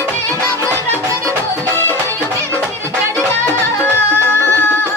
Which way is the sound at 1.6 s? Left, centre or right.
Left.